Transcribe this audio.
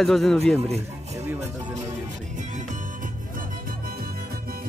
El 2 de noviembre. Que viva el 2 de noviembre.